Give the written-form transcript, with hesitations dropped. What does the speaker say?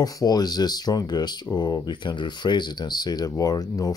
North wall is the strongest, or we can rephrase it and say the north